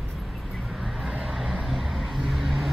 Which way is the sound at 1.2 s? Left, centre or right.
Centre.